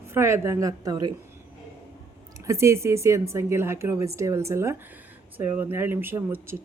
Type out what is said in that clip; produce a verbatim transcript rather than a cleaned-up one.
Fry ಆದಂಗೆ ಆಗ್ತಾವೆ ರೀ. ಹಸಿ ಹಸಿ ಹಸಿ ಅನ್ಸಂಗಿಲ್ಲ ಹಾಕಿರೋ ವೆಜಿಟೇಬಲ್ಸ್ ಎಲ್ಲ. ಸೊ ಇವಾಗ ಒಂದು ಎರಡು ನಿಮಿಷ ಮುಚ್ಚಿಟ್ಟು.